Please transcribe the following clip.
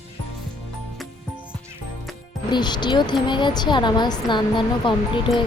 বৃষ্টিও থেমে গেছে আর আমার স্নান ধানও কমপ্লিট হয়ে।